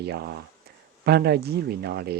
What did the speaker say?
ရာဘဏ်တိုက်ကြီးတွေနားလ